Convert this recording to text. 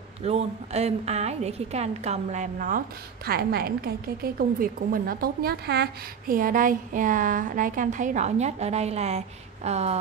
Luôn, êm ái để khi các anh cầm làm nó thỏa mãn cái công việc của mình nó tốt nhất ha. Thì ở đây các anh thấy rõ nhất ở đây là.